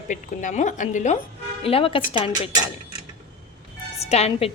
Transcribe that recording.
పెట్టుకుందాము. అందులో ఇలా ఒక స్టాండ్ పెట్టాలి. స్టాండ్.